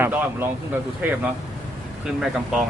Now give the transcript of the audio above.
ดอยผมลองขึ้นดอยสุเทพเนาะ ขึ้นแม่กำปอง